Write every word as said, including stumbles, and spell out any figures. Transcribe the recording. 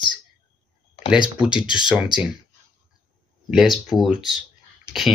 Let's put it to something. Let's put king.